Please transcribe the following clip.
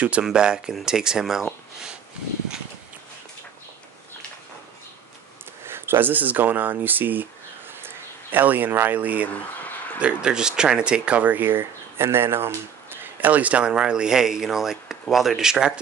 Shoots him back and takes him out. So as this is going on, you see Ellie and Riley, and they're just trying to take cover here. And then Ellie's telling Riley, hey, you know, like, while they're distracted,